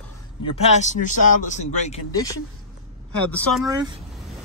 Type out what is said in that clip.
Your passenger side looks in great condition. Have the sunroof.